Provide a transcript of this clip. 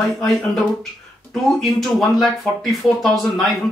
I under root 2 into 1,44,900.